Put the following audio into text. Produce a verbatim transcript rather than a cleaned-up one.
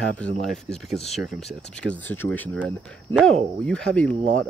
Happens in life is because of circumstances, because of the situation they're in. No, you have a lot.